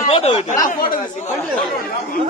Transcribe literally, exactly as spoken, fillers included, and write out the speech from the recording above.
Photo ఒకటి.